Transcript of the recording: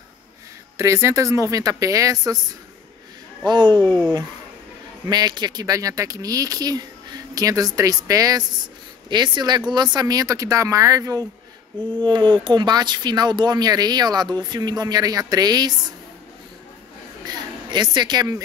390 peças. Ó o Mac aqui da linha Technic, 503 peças. Esse Lego lançamento aqui da Marvel, o combate final do Homem-Aranha, lá do filme do Homem-Aranha 3. Esse aqui é